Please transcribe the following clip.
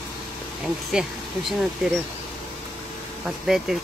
Английн автомашинууд дээр бол байдаг.